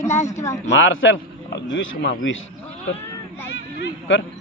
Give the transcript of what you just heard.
मार चल, 20 मार, 20 कर कर.